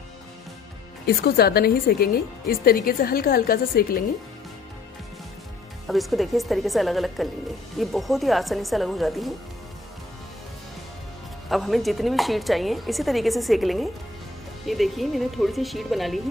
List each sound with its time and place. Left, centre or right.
1.0 s speech: left
5.9 s speech: centre
11.4 s speech: centre